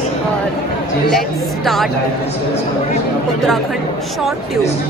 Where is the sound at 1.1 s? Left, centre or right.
Centre.